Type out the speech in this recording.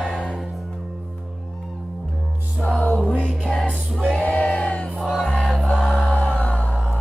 So we can swim forever.